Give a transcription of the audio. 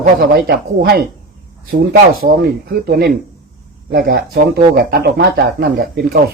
พ่อไสวจับคู่ให้ 092 นี่คือตัวเน้น แล้วก็สองตัวก็ตัดออกมาจากนั่นก็เป็น